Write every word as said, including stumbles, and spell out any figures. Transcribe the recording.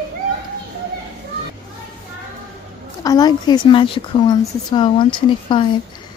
I like these magical ones as well, one twenty-five.